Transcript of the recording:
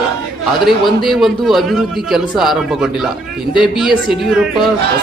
ಆದರೆ ಒಂದೇ ಒಂದು ಅಭಿವೃದ್ಧಿ ಕೆಲಸ ಆರಂಭಗೊಂಡಿಲ್ಲ. ಹಿಂದೆ ಬಿಎಸ್ ಯಡಿಯೂರಪ್ಪ.